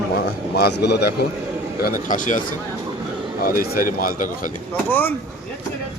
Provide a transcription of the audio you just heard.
মাছগুলো দেখো, এখানে খাসি আছে, আর এই সাইডে মাছ দেখো খালি। তখন।